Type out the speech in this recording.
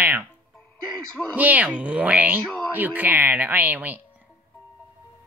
Thanks for the Yeah, wait. Sure, you can. Wait.